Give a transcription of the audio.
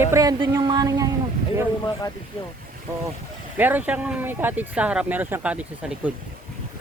Eh, pre, andun yung mga ano niya yun, oh. Ayun yung mga cottage nyo. Oo. Meron siyang may cottage sa harap, meron siyang cottage sa likod.